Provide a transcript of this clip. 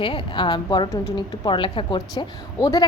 বড় টুনটুনি একটু পড়ালেখা করছে। ওদের।